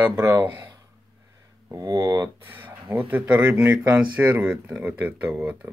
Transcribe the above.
Брал. Вот. Вот это рыбные консервы, вот это вот.